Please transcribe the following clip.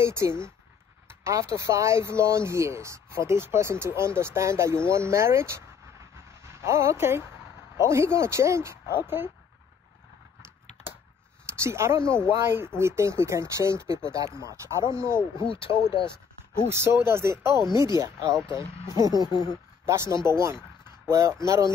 Waiting after 5 long years for this person to understand that you want marriage? Oh, okay. Oh, he gonna change. Okay. See, I don't know why we think we can change people that much. I don't know who told us, who sold us the, oh, media. Oh, okay. That's number one. Well, not only